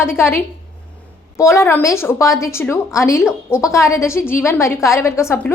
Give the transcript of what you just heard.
అధికారి పోల రమేష్, ఉపాధ్యక్షులు అనిల్, ఉప కార్యదర్శి జీవన్ మరియు కార్యవర్గ సభ్యులు.